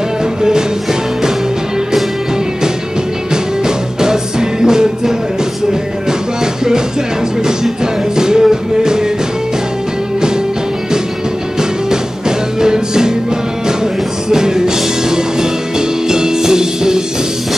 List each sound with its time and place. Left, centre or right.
0.4 s music: right
3.6 s music: right
7.8 s music: right
11.9 s music: right
14.3 s music: right